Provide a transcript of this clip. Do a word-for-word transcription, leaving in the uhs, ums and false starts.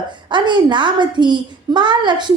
અને નામથી મા લક્ષ્મી.